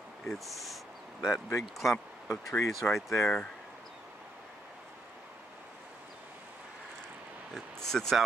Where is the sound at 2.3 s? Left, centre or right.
Left.